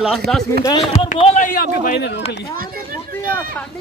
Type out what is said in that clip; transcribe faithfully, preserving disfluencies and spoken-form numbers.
Last दस minute है और बॉल आई, आपके भाई ने रोक ली।